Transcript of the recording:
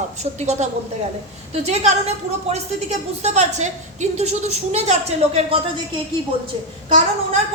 সত্যি কথা বলতে গেলে। তো যে কারণে পুরো পরিস্থিতিকে বুঝতে পারছে, কিন্তু শুধু শুনে যাচ্ছে লোকের কথা যে কে কি বলছে, কারণ ওনার।